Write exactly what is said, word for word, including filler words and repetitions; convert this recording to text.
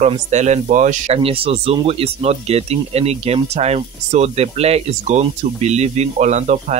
From Stellenbosch. Nkanyiso Zungu is not getting any game time, so the player is going to be leaving Orlando Pirates.